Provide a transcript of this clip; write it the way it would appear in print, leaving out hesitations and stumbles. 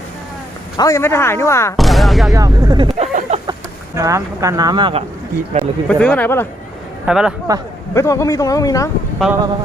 เอ้ายังไม่ได้ถ่ายนี่หว่าหยอกหยอกหยอกน้ำการน้ำมากอ่ะกี่แบบหรือกี่ ไปซื้อกันไหนปะล่ะ ไปปะล่ะไป เฮ้ยตรงนั้นก็มีตรงนั้นก็มีนะ ไปไปไปไป